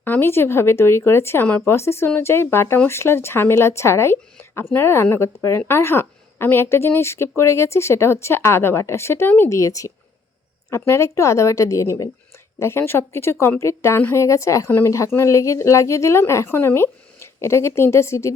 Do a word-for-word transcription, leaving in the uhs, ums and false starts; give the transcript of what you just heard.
আমি যেভাবে তৈরি করেছি আমার প্রসেস অনুযায়ী বাটা মশলার ঝামেলা ছাড়াই আপনারা রান্না করতে পারেন। আর হ্যাঁ, আমি একটা জিনিস স্কিপ করে গেছি, সেটা হচ্ছে আদা বাটা, সেটা আমি দিয়েছি। আপনারা একটু আদা বাটা দিয়ে নেবেন। দেখেন সব কিছু কমপ্লিট ডান হয়ে গেছে। এখন আমি ঢাকনা লেগে লাগিয়ে দিলাম। এখন আমি এটাকে তিনটা সিটি।